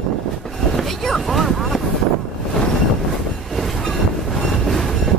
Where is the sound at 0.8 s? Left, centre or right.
Centre.